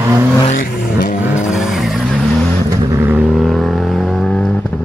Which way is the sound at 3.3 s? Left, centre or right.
Centre.